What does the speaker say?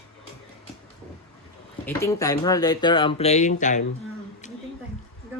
Eating time ha, later ang playing time. Eating time. Go.